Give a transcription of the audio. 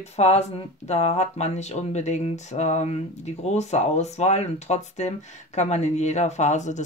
Phasen, da hat man nicht unbedingt die große Auswahl und trotzdem kann man in jeder Phase des